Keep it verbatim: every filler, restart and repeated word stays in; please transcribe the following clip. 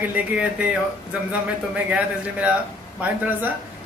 लेके गए थे जमजम में, तो मैं गया था, इसलिए मेरा माइंड थोड़ा सा।